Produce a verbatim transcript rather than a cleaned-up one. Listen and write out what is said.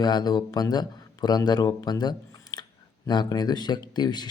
ಆದ ಒಪ್ಪಂದ ಪುರಂದರ ಒಪ್ಪಂದ. ನಾಲ್ಕನೇದು ಶಕ್ತಿ ವಿಶಿಷ್ಟ.